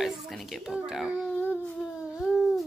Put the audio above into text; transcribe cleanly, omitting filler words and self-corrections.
It's gonna get poked out.